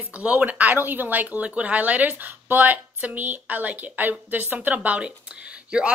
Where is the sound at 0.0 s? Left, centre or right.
Right.